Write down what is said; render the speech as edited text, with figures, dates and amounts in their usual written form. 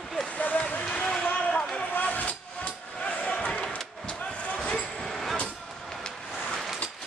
Good. 7.